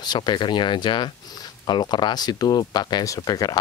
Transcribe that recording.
Shockbreakernya aja. Kalau keras itu pakai shockbreaker.